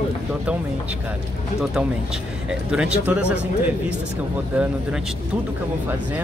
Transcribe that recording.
Totalmente, cara. Totalmente. Durante todas as entrevistas que eu vou dando, durante tudo que eu vou fazendo,